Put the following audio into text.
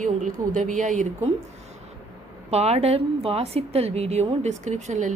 உங்களுக்கு உதவியாக இருக்கும். பாடம் வாசித்தல் வீடியோவும் டிஸ்கிரிப்ஷனில்.